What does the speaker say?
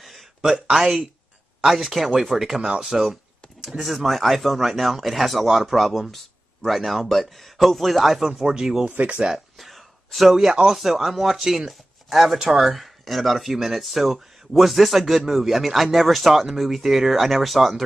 But I just can't wait for it to come out. So this is my iPhone right now. It has a lot of problems right now, but hopefully the iPhone 4G will fix that. So yeah, also, I'm watching Avatar in about a few minutes. So was this a good movie? I mean, I never saw it in the movie theater. I never saw it in